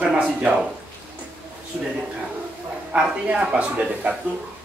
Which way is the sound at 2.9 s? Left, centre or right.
Right.